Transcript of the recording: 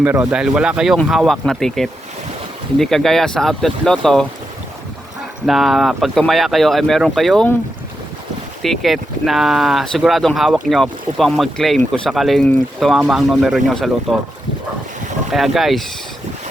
Numero dahil wala kayong hawak na ticket. Hindi kagaya sa Outlet Lotto na pag tumaya kayo ay meron kayong ticket na siguradong hawak nyo upang mag-claim kung sakaling tumama ang numero nyo sa lotto. Kaya guys,